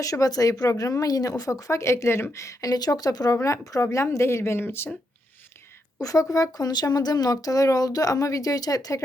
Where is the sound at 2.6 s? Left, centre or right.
Left.